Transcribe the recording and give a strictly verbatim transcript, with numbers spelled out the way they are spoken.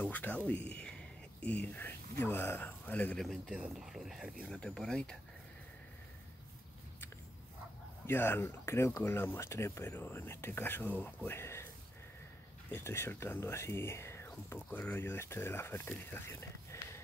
Gustado y, y lleva alegremente dando flores aquí una temporadita. Ya creo que os la mostré, pero en este caso pues estoy soltando así un poco el rollo este de las fertilizaciones.